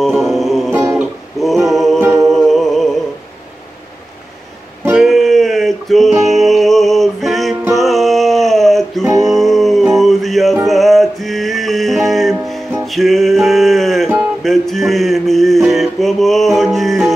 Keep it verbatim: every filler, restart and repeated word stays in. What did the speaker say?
Με το βήμα του διαβάτη και με την υπομονή.